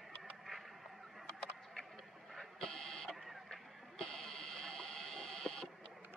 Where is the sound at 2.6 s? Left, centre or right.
Centre.